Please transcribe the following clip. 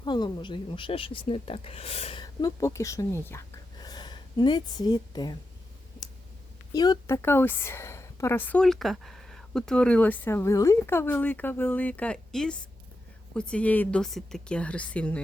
Може, йому ще щось не так. Ну, поки що ніяк. Не цвіте. І от така ось парасолька утворилася велика, велика, велика із цієї досить таки агресивної.